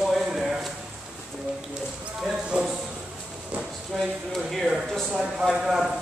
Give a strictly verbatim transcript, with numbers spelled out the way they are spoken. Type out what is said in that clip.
Go in there, your, your hip goes straight through here, just like High.